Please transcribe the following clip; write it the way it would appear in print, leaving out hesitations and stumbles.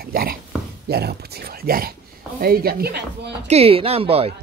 Gyere, gyere a pucival, gyere. Igen. Ki? Nem baj.